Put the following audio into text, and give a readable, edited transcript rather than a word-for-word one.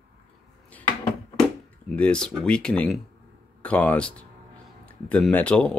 This weakening caused the metal